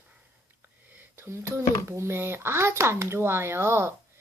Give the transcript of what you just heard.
점토는 몸에 아주 안 좋아요.